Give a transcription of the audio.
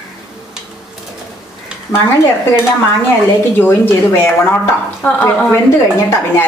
മാങ്ങ ചേർത്ത് കഴിഞ്ഞാൽ മാങ്ങ അതിലേക്ക് ജോയിൻ ചെയ്ത് വേവണം കേട്ടോ. വെന്ത് കഴിഞ്ഞിട്ടാ പിന്നെ.